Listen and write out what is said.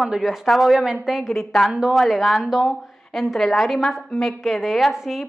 Cuando yo estaba obviamente gritando, alegando, entre lágrimas, me quedé así.